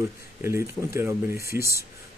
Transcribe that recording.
Eleito manterá o benefício.